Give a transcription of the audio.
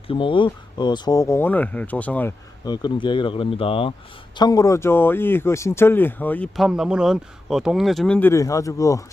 규모의 소공원을 조성할 그런 계획이라 그럽니다. 참고로 이 그 신천리 이팝나무는 동네 주민들이 아주 그